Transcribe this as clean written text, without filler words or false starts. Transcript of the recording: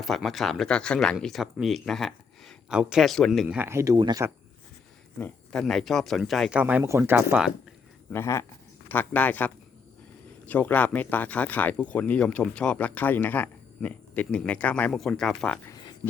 ฝากมะขามแล้วก็ข้างหลังอีกครับมีอีกนะฮะ เอาแค่ส่วนหนึ่งฮะให้ดูนะครับ นี่ท่านไหนชอบสนใจเก้าไม้มงคลกาฝาก นะฮะทักได้ครับ โชคลาภเมตตาค้าขายผู้คนนิยมชมชอบรักใคร่นะฮะนี่ติดหนึ่งในเก้าไม้มงคลกาฝาก